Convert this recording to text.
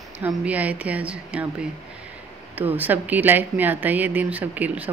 हम भी आए थे आज यहाँ पे। तो सबकी लाइफ में आता है ये दिन, सबकी।